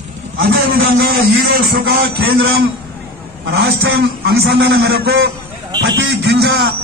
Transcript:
అదేవిధంగా ఈ రోజు సుఖ కేంద్రం రాష్ట్రం అనుసంధానం మేరకు ప్రతి గింజ.